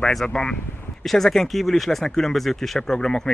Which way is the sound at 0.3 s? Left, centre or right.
Centre.